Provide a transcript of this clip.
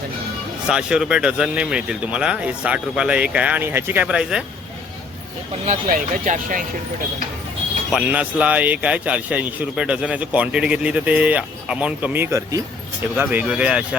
600 रुपये डझनने मिळतील तुम्हाला. हे 60 रुपयाला एक आहे. आणि ह्याची काय प्राईस आहे? हे 50ला एक आहे, 480 रुपये डझन. 50ला एक आहे, 480 रुपये डझन. याचं क्वांटिटी घेतली तर ते अमाऊंट कमी करतील. हे बघा, वेगवेगळ्या अशा.